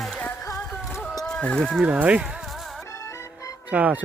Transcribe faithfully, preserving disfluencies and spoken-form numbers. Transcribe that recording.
가보겠습니다. 자,